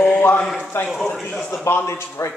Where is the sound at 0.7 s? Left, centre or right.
Left.